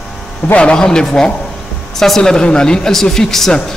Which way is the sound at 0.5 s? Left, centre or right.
Left.